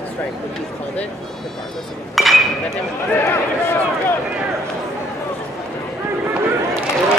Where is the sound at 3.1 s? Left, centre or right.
Left.